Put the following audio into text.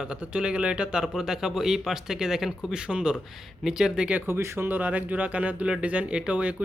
তো চলে গেল এটা। তারপর দেখাবো এই পাশ থেকে দেখেন খুবই সুন্দর, নিচের দিকে খুবই সুন্দর আরেক জোড়া কানের দুলের ডিজাইন, এটাও 21।